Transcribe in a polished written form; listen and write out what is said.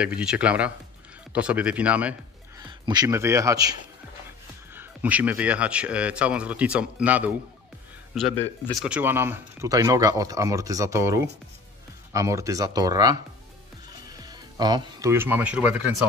Jak widzicie, klamra, to sobie wypinamy. Musimy wyjechać całą zwrotnicą na dół, żeby wyskoczyła nam tutaj noga od amortyzatora. O, tu już mamy śrubę wykręconą.